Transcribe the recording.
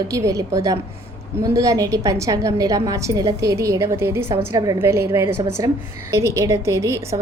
వెళ్ళిపోదాం. ముందుగా నేటి పంచాంగం. నెల మార్చి నెల, తేదీ 7వ తేదీ, సంవత్సరం 2025 సంవత్సరం, తేదీ 7వ తేదీ.